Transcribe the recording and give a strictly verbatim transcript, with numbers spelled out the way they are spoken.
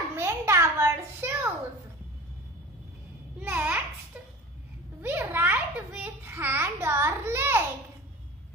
Mend our shoes. Next, we write with hand or leg.